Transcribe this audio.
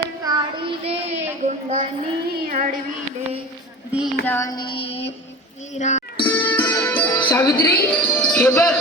काढिले, गुंडांनी अडविले, धीराने धीरा. सावित्री, हे बघ.